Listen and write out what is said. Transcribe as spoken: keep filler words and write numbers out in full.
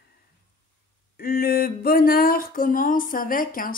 Le bonheur commence avec un